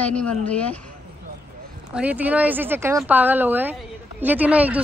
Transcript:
नहीं बन रही है और ये तीनों इसी चक्कर में पागल हो गए। ये तीनों एक दूसरे।